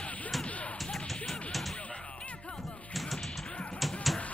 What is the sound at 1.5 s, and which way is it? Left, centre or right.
Music, centre.